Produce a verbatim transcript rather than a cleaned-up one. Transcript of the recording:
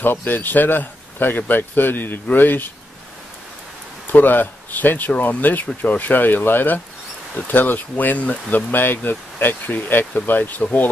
Top dead centre, take it back thirty degrees, put a sensor on this, which I'll show you later, to tell us when the magnet actually activates the Hall.